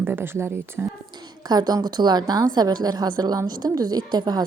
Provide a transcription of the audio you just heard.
Bəbəşləri üçün. Karton qutulardan səbətlər hazırlamışdım. Düzdür, ilk dəfə.